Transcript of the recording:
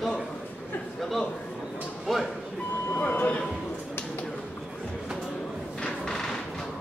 Готов. Бой.